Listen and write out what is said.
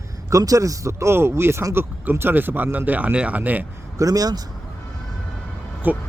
검찰에서도 또 위에 상급 검찰에서 봤는데 안 해, 안 해. 그러면.